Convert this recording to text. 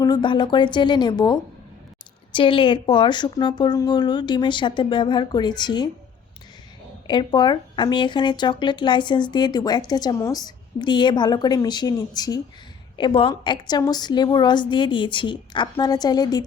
ভালো করে চেলে নেব। চেলে এরপর শুকনো উপকরণগুলো ডিমের সাথে ব্যবহার করেছি। এরপর আমি এখানে চকলেট লাইসেন্স দিয়ে দেবো 1 চা চামচ, দিয়ে ভালো করে মিশিয়ে নিচ্ছি এবং 1 চামচ লেবুর রস দিয়ে দিয়েছি। আপনারা চাইলে দিতে।